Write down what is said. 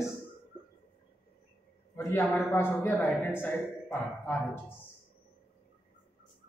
और ये हमारे पास हो गया right hand side part RHS।